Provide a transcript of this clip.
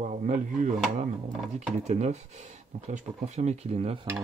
Mal vu, voilà, mais on m'a dit qu'il était neuf. Donc là, je peux confirmer qu'il est neuf, hein.